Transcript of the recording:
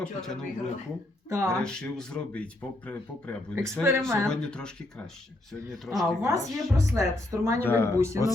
Потягнув руку, Так. вирішив зробити, попробую. Експеримент. Сьогодні трошки краще. Сьогодні трошки А, у вас краще. є браслет з турманівих Да. бусинок.